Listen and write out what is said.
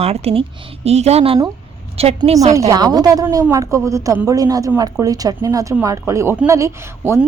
ಮಾಡ್ತೀನಿ. ಈಗ ನಾನು ಚಟ್ನಿ ಯಾವುದಾದ್ರೂ ನೀವು ಮಾಡ್ಕೋಬೋದು, ತಂಬುಳಿನಾದರೂ ಮಾಡ್ಕೊಳ್ಳಿ, ಚಟ್ನಿನಾದರೂ ಮಾಡ್ಕೊಳ್ಳಿ. ಒಟ್ಟಿನಲ್ಲಿ.